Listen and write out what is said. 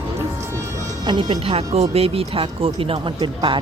อันนี้เป็นทาโก้ baby taco พี่น้องมันเป็นปลา